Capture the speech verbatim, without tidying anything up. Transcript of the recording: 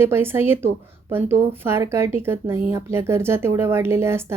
पैसा येतो, पण तो फार काळ टिकत नाही. आपल्या गरजा तेवढ्या वाढलेल्या असतात.